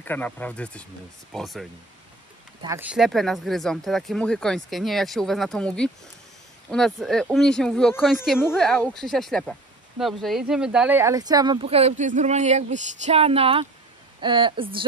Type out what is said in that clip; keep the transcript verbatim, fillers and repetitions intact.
Naprawdę jesteśmy spoceni. Tak, ślepe nas gryzą, te takie muchy końskie. Nie wiem, jak się u was na to mówi. U nas, u mnie się mówiło końskie muchy, a u Krzysia ślepe. Dobrze, jedziemy dalej, ale chciałam wam pokazać, tu jest normalnie jakby ściana z drzew.